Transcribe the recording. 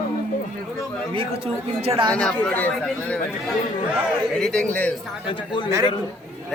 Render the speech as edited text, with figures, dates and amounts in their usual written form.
మీకు చూపించడానికి. ఎడిటింగ్ లేదు. డైరెక్ట్.